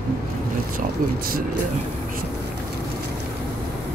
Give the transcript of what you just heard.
来找位置。